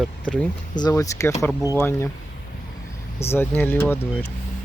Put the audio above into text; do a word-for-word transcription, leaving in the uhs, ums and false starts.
Три заводське фарбування. Задня ліва дверь.